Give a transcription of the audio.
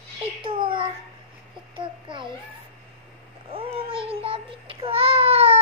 Ito guys. Oh, I love it ko.